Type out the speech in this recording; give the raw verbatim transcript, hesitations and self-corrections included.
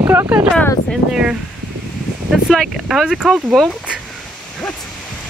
Crocodiles in there. It's like, how is it called? Volt? What?